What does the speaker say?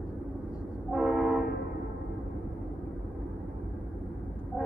(no speech)